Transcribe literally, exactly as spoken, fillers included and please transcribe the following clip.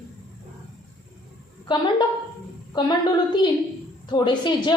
Commend कमंडलूतील थोडेसे जल.